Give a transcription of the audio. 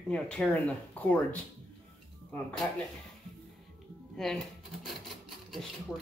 tearing the cords when I'm cutting it. And just work.